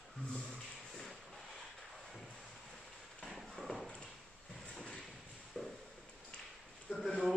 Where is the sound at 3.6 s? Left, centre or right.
Centre.